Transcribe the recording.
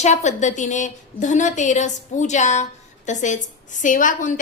अशा पद्धतीने धनतेरस पूजा तसेच सेवा कोणत्या.